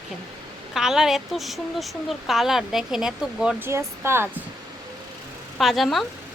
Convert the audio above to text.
Colour এত সুন্দর সুন্দর কালার দেখেন, এত গর্জিয়াস কাজ। পাজামা।